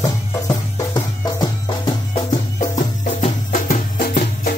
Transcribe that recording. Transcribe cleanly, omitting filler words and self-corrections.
(no speech)